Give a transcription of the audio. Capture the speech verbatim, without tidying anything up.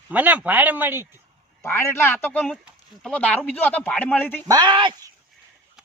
મને ભાડ મળી હતી. ભાડ એટલે આ તો કોઈ હું- પેલો દારૂ બીજો, આ તો ભાડ મળી હતી. બસ.